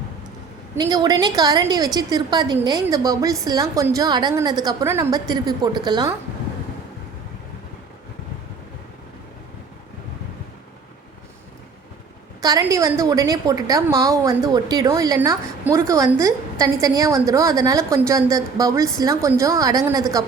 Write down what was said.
நீங்கள் உடனே கரண்டி வச்சு திருப்பாதீங்க. இந்த பபுள்ஸ்லாம் கொஞ்சம் அடங்குனதுக்கப்புறம் நம்ம திருப்பி போட்டுக்கலாம். கரண்டி வந்து உடனே போட்டுட்டா மாவு வந்து ஒட்டிடும், இல்லைன்னா முறுக்கு வந்து தனித்தனியாக வந்துடும். அதனால் கொஞ்சம் அந்த பபுள்ஸ்லாம் கொஞ்சம் அடங்குனதுக்கப்புறம்.